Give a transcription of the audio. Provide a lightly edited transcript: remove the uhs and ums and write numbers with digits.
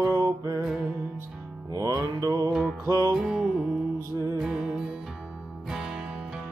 Opens, one door closes.